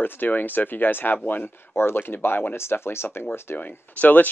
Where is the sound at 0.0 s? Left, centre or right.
Left.